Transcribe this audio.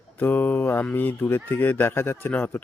তো আমি দূরের থেকে দেখা যাচ্ছে না অতটা।